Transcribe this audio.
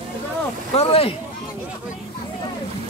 Pare.